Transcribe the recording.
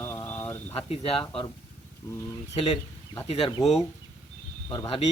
ওর ভাতিজা, ওর ছেলের ভাতিজার বউ, ওর ভাবি।